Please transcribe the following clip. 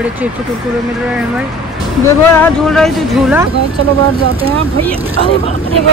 बड़े अच्छे अच्छे कुरकुरे मिल रहे हैं भाई। देखो यार झूल रही थी झूला। चलो बैठ जाते हैं भैया। अरे बाप रे।